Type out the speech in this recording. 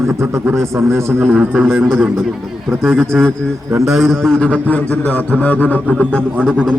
ബന്ധപ്പെട്ട കുറെ സന്ദേശങ്ങൾ ഉൾക്കൊള്ളേണ്ടതുണ്ട്. പ്രത്യേകിച്ച് 2025-ന്റെ അധുനാധുന കുടുംബം അണുകുടുംബം.